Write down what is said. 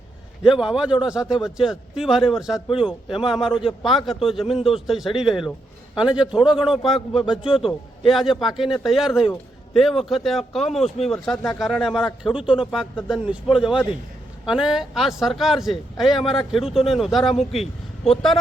જે વાવાઝોડા સાથે વચ્ચે અતિ ભારે વરસાદ પડ્યો, એમાં અમારો જે પાક હતો એ જમીનદોસ્ત થઈ સડી ગયેલો અને જે થોડો ઘણો પાક બચ્યો હતો એ આજે પાકીને તૈયાર થયો. તે વખતે આ કમોસમી વરસાદના કારણે અમારા ખેડૂતોનો પાક તદ્દન નિષ્ફળ જવાથી અને આ સરકાર છે એ અમારા ખેડૂતોને નોંધારા મૂકી પોતાના.